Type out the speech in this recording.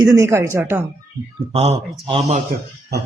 ഇത് നീ കഴിച്ചോട്ടോ. ആ.